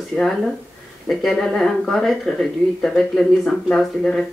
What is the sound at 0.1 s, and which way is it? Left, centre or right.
Speech, centre.